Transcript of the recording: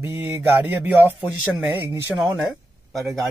अभी गाड़ी अभी ऑफ पोजीशन में है, इग्निशन ऑन है पर गाड़ी।